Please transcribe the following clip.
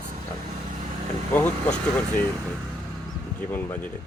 বহুত কষ্ট করেছে এই জীবন বাজি রেখে।